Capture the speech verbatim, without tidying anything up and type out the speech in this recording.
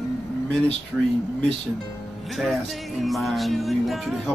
Ministry mission task in mind. We want you to help.